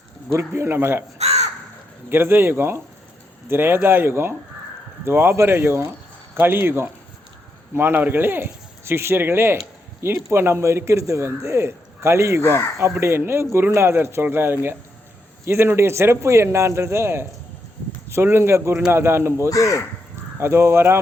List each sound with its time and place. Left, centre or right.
0.3 s a man's voice: right
2.0 s a man's voice: right
12.4 s speech: left
13.0 s a man's voice: right
19.5 s speech: left
20.4 s a man's voice: right